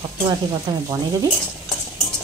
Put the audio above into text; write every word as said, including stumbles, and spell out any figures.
ଛତୁଆଟି ପ୍ରଥମେ ବନେଇଦେବି।